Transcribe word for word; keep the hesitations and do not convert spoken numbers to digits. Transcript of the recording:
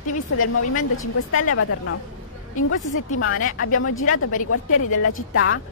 Attivista del Movimento cinque Stelle a Paternò. In queste settimane abbiamo girato per i quartieri della città.